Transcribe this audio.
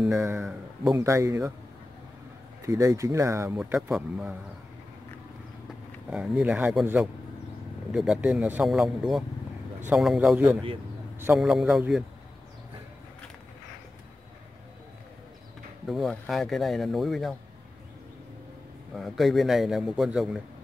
Bông tay nữa. Thì đây chính là một tác phẩm như là hai con rồng được đặt tên là Song Long, đúng không? Song Long Giao Duyên. Song Long Giao Duyên. Đúng rồi, hai cái này là nối với nhau. Cây bên này là một con rồng này.